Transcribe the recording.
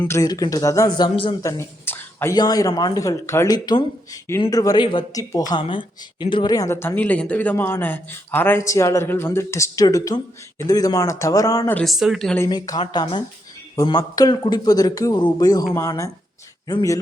ஒன்று இருக்கின்றது. அதுதான் ஜம்ஜம் தண்ணி. 5000 ஆண்டுகள் கழித்தும் இன்று வரை வற்றி போகாமல், இன்று வரை அந்த தண்ணியில் எந்த விதமான ஆராய்ச்சியாளர்கள் வந்து டெஸ்ட் எடுத்தும் எந்த விதமான தவறான ரிசல்ட்டுகளையுமே காட்டாமல் ஒரு மக்கள் குடிப்பதற்கு ஒரு உபயோகமான இன்னும்.